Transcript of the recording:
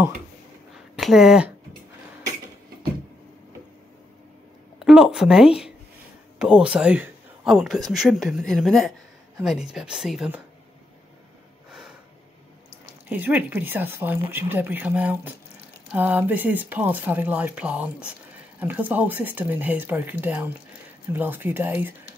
Clear. A lot for me, but also I want to put some shrimp in a minute, and they need to be able to see them. It's really pretty satisfying watching debris come out. This is part of having live plants, and because the whole system in here is broken down in the last few days,